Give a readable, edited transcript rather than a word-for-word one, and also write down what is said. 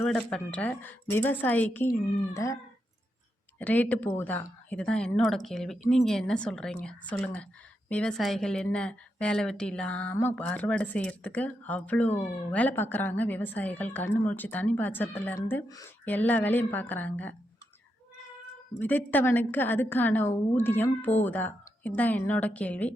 அறுவடை பண்ணுற விவசாயிக்கு இந்த ரேட்டு போகுதா? இதுதான் என்னோடய கேள்வி. நீங்கள் என்ன சொல்கிறீங்க சொல்லுங்கள். விவசாயிகள் என்ன வேலை வெட்டி இல்லாமல் அறுவடை செய்கிறதுக்கு அவ்வளோ வேலை பார்க்குறாங்க. விவசாயிகள் கண்ணு முழிச்சு தண்ணி பாய்ச்சறதுலேருந்து எல்லா வேலையும் பார்க்குறாங்க. விதைத்தவனுக்கு அதுக்கான ஊதியம் போகுதா? இதுதான் என்னோடய கேள்வி.